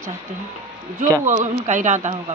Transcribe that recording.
चाहते हैं, जो वो उनका इरादा होगा।